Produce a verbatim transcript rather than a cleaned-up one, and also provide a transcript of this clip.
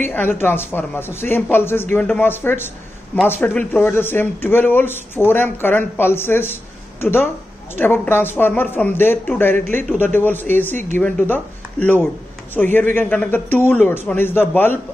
And the transformer. So same pulses given to MOSFETs. MOSFET will provide the same twelve volts four amp current pulses to the step up transformer, from there to directly two thirty volts A C given to the load. So here we can connect the two loads. One is the bulb.